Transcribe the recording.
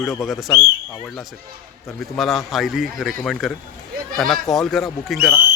Video बघत असाल, आवडला असेल तर मी तुम्हाला हायली रेकमेंड करेन. त्यांना कॉल करा, बुकिंग करा.